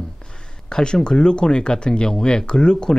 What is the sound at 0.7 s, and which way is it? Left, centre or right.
Speech, centre.